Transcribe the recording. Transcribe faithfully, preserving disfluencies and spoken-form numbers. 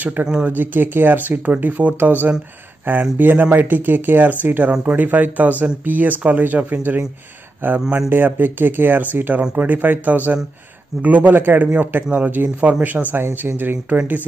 Technology K K R seat twenty-four thousand and B N M I T K K R seat around twenty-five thousand, P S College of Engineering uh, Mandya K K R seat around twenty-five thousand, Global Academy of Technology Information Science Engineering twenty-six.